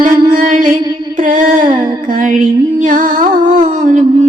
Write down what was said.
കാലങ്ങളെത്ര കഴിഞ്ഞാലും.